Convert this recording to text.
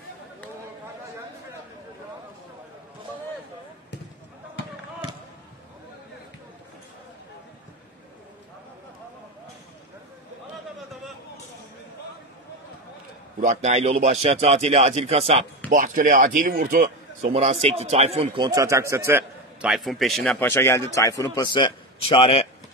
Burak Nailoğlu başlattı Adil'e, Adil Kasap. Batkale Adil vurdu. Somuran sekti Tayfun kontratak satı. Tayfun peşinden Paşa geldi. Tayfun'un pası Çağrı.